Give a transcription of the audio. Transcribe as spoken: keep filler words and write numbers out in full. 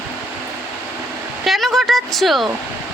কেন গোটাচ্ছ?